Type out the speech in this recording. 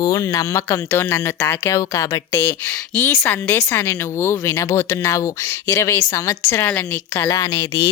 నమ్మకంతో నన్ను తాకావు కాబట్టే ఈ సందేశాన్ని నువ్వు వినబోతున్నావు. 20 సంవత్సరాల నీ కల అనేది.